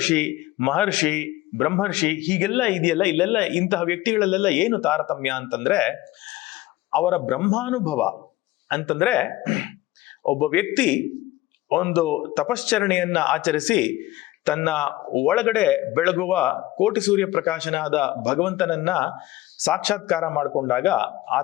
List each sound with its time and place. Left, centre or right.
0.0 s a man's voice: centre